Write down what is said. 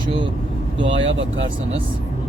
Şu doğaya bakarsanız.